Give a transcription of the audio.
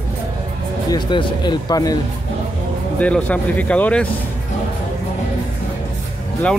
Y este es el panel de los amplificadores. La